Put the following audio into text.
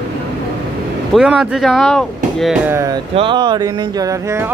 不用吗？只讲哦，耶，调2009的天。